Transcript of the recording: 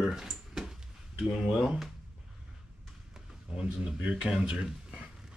Doing well. The ones in the beer cans are.